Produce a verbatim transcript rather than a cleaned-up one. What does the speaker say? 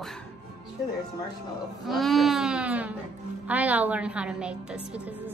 I'm sure there's marshmallow fluff recipes out there. I gotta learn how to make this because this